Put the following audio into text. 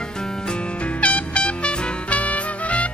(no speech)